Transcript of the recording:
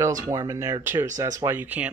Warm in there too, so that's why you can't